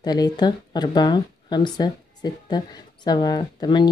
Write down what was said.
3 4 5 6 7 8.